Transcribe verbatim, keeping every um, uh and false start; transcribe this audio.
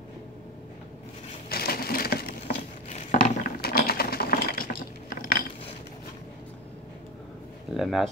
Le